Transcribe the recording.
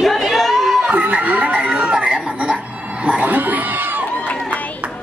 ഒരു നല്ല ഡയലോഗ് പറയാൻ വന്നതാ, മറന്നുപോയി.